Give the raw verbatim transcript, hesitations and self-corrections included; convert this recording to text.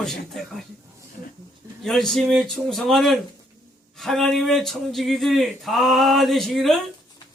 오실 때까지 열심히 충성하는 하나님의 청지기들이 다 되시기를.